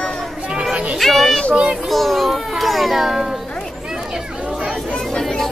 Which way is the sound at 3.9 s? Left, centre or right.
Centre.